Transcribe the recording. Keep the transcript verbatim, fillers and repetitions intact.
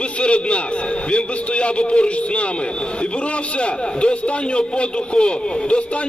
Серед нас, він би стояв би поруч з нами і боровся до останнього подуху, до останнього.